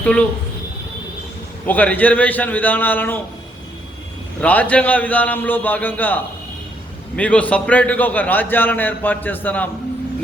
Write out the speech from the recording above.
ఒక రిజర్వేషన్ విధానాలను రాజ్యాంగ విధానంలో భాగంగా మీకు సపరేటుగా ఒక రాజ్యాలను ఏర్పాటు చేస్తున్నాం.